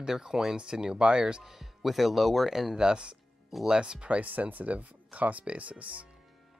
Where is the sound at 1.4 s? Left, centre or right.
Centre; by 6.0 s right.